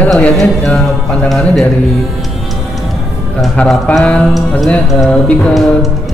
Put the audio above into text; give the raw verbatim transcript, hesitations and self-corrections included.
Saya ngelihatnya eh, pandangannya dari eh, harapan, maksudnya eh, lebih ke.